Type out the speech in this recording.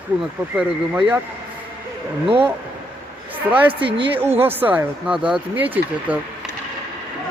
Рахунок попереду «Маяк». Но страсти не угасают, надо отметить это.